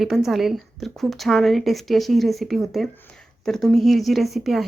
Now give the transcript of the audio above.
पण चालेल. तर खूप छान आणि टेस्टी अशी ही रेसिपी होते. तर तुम्ही ही जी रेसिपी आहे.